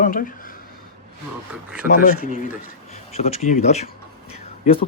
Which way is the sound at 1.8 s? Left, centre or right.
Left.